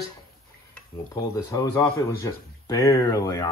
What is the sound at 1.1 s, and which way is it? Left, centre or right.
Speech, centre.